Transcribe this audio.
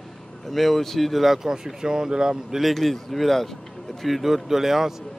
Mais aussi de la construction de l'église du village et puis d'autres doléances.